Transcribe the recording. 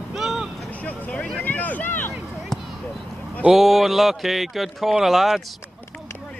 Oh, unlucky. Good corner, lads.